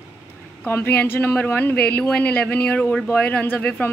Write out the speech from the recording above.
Comprehension number 1. Velu, an 11-year-old boy, runs away from